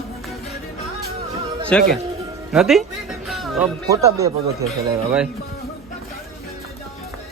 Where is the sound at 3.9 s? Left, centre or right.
Centre.